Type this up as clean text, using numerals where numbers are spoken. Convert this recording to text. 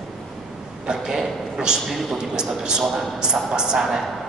Perché lo spirito di questa persona sa passare.